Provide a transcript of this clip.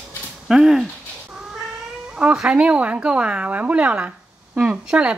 嗯。哦，还没有玩够啊，玩不了了。嗯，下来。